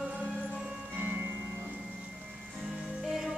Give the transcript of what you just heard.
It